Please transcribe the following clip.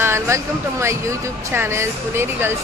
And welcome to my YouTube channel Puneri Girls.